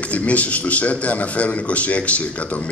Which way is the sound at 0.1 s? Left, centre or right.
Left.